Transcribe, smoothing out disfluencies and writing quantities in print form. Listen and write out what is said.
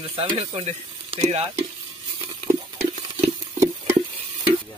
சமையல் கொண்டு செய்கிறார்.